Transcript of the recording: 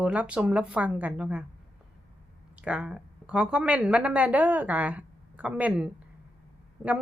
รับชมรับฟังกันเนาะค่ะ ก็ขอคอมเมนต์มานำแหน่เด้อค่ะ คอมเมนต์